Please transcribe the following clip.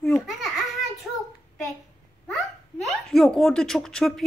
Yok. Anne aha çok be. Lan ne? Yok, orada çok çöp.